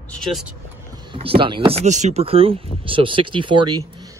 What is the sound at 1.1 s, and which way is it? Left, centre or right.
Speech, right.